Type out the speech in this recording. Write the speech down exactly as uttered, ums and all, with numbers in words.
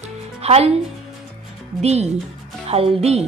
हल दी, हल्दी।